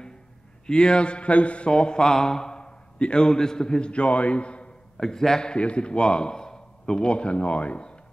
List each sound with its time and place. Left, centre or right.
0.7 s speech: left
4.9 s a man's voice: centre; by 8.0 s left